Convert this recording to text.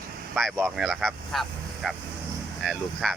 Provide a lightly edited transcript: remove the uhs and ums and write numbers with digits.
ป้ายบอกเนี่ยแหละครับ ครับ ครับ ลูกค้า